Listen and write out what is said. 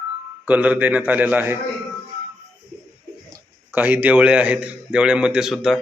Colour देण्यात आलेला आहे. काही देवळे आहेत, देवळ्यामध्ये सुद्धा.